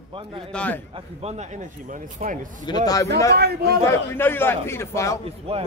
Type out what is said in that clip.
You're gonna die. I can burn that energy, man. It's fine. You're gonna die. We know you like paedophile. It's why.